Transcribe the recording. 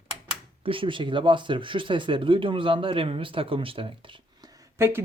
Güçlü bir şekilde bastırıp şu sesleri duyduğumuz anda RAM'imiz takılmış demektir. Peki.